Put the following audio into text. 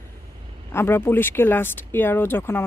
আমরা পুলিশকে লাস্ট ইয়ারও যখন।